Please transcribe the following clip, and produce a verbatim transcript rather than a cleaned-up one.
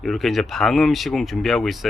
이렇게 이제 방음 시공 준비하고 있어요.